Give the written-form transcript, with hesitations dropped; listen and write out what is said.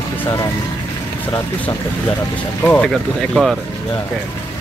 Kisaran 100 sampai 300 ekor. 300 ekor. Ya. Oke.